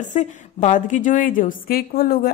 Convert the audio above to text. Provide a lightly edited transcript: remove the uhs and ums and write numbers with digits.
से बाद की जो एज है उसके इक्वल होगा।